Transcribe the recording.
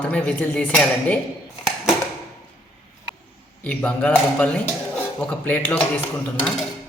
మాత్రమే విజిల్ తీసేయాలండి. ఈ బంగాళాదుంపల్ని ఒక ప్లేట్లోకి తీసుకుంటున్నా.